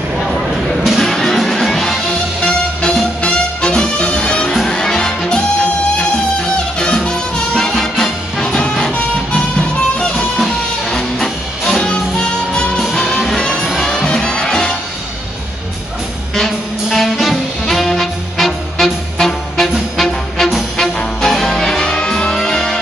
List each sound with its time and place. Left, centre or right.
1.0 s music: centre
6.8 s music: centre
11.1 s music: centre
13.7 s music: centre
14.0 s music: centre
16.3 s music: centre
20.7 s music: centre